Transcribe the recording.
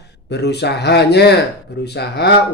Berusaha.